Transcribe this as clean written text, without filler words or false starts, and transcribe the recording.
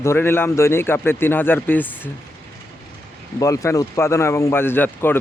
ধরে নিলাম দৈনিক আপনি 3000 piece ball pen উৎপাদন এবং বাজারজাত করবেন।